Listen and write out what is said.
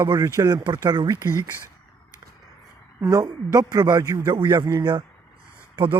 Założycielem portalu WikiLeaks, no, doprowadził do ujawnienia podobnych.